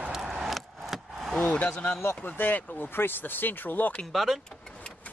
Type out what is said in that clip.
Oh, doesn't unlock with that, but we'll press the central locking button.